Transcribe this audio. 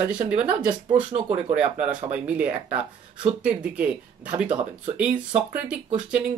Suggestion দিবেন না, just প্রশ্ন করে করে আপনারা সবাই মিলে একটা সত্যের দিকে ধাবিত হবেন। সো এই সক্রেটিক কোশ্চেনিং।